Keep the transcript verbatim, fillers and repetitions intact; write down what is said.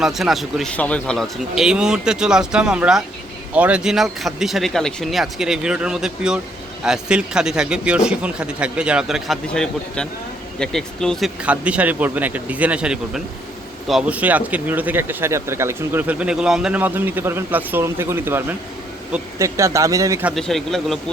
আছেন? আশা করি সবাই ভালো আছেন। এই মুহূর্তে চলে আসলাম আমরা অরিজিনাল খাদ্য শাড়ি কালেকশন নিয়ে। আজকের এই ভিডিওটার মধ্যে পিওর সিল্ক খাদি থাকবে, পিওর শিফন খাদি থাকবে। যারা আপনারা খাদ্য শাড়ি পরতে চান, যে একটা এক্সক্লুসিভ খাদ্য শাড়ি পরবেন, একটা ডিজাইনের শাড়ি পরবেন, তো অবশ্যই আজকের ভিডিও থেকে একটা শাড়ি আপনারা কালেকশন করে ফেলবেন। এগুলো অনলাইনের মাধ্যমে নিতে পারবেন, প্লাস শোরুম থেকেও নিতে পারবেন। প্রত্যেকটা দামি দামি খাদ্য শাড়িগুলো, এগুলো।